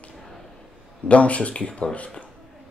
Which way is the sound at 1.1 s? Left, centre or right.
Left.